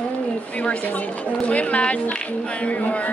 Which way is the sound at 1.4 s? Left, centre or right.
Left.